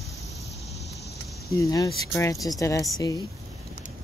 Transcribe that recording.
No scratches that I see.